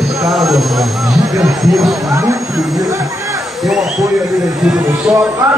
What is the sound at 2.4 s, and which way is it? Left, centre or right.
Speech, centre.